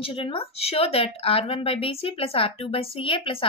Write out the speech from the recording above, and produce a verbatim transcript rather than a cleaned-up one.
చూడండి, show that R one by B C plus R two by C A plus.